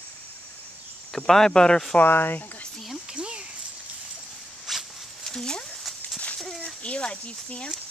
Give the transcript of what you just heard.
Goodbye, butterfly. Wanna go see him? Come here. See him? Eli, do you see him?